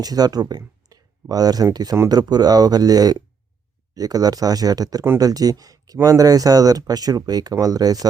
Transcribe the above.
260 रुपये. बाजार समिती समुद्रपूर, आवक आली 1678 क्विंटलची. किमान दर आहे 6500 रुपये, कमाल दर आहे.